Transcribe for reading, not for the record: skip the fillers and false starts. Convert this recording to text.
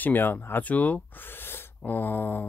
보시면 아주